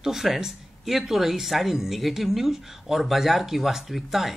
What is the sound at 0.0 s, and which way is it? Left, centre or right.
Speech, centre.